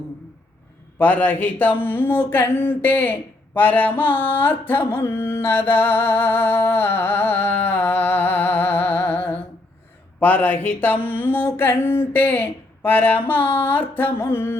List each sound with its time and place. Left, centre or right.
0.9 s speech: left